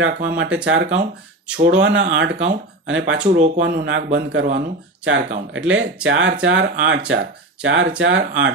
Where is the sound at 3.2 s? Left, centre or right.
Right.